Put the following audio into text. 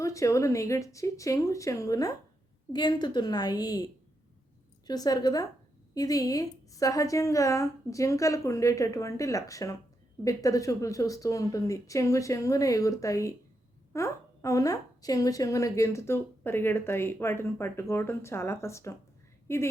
చెవులు నిగిడ్చి చెంగు చెంగున గెంతుతున్నాయి. చూసారు కదా, ఇది సహజంగా జింకలకు ఉండేటటువంటి లక్షణం. బిత్తర చూపులు చూస్తూ ఉంటుంది, చెంగు చెంగున ఎగురుతాయి. అవునా? చెంగు చెంగున గెంతుతూ పరిగెడతాయి. వాటిని పట్టుకోవటం చాలా కష్టం. ఇది.